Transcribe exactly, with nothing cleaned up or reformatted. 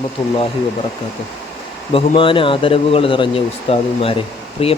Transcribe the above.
വറഹ്മത്തുള്ളാഹി വബറകാതുഹു. ബഹുമാന ആദരവുകൾ നിറഞ്ഞ ഉസ്താദുമാരെ, പ്രിയ.